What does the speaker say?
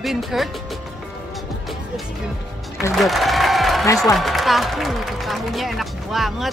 Bean curd. It's good. It's good. Nice one. Tahu itu tahunya enak banget.